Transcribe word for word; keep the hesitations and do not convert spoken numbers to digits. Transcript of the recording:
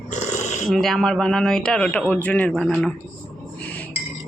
যে আমার বানানো এটা, আর ওটা অর্জুনের বানানো।